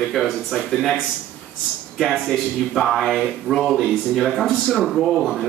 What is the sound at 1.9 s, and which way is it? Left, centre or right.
A man's voice, centre.